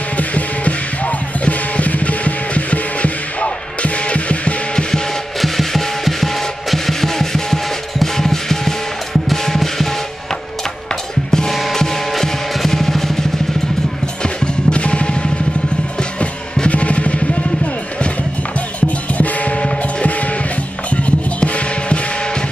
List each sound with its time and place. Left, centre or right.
0.2 s music: left
5.4 s music: centre
11.2 s music: centre
11.5 s music: centre
14.2 s music: left
18.8 s music: left
20.9 s music: left